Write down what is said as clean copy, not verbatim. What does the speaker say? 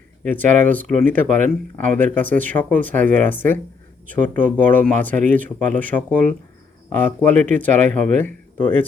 এই চারা গাছগুলো নিতে পারেন। আমাদের কাছে সকল সাইজের আছে, ছোট, বড়, মাঝারি, ঝোপালো সকল কোয়ালিটির চারাই হবে। তো এই।